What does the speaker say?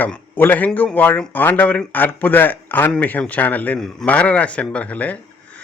உலகெங்கும் வாழும் ஆண்டவரின் அற்புத ஆன்மீகம் சேனலின் மகர ராசி அன்பர்களே,